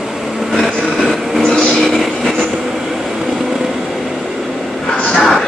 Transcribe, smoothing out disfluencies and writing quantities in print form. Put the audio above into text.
普通、逗子行きです。発車まで。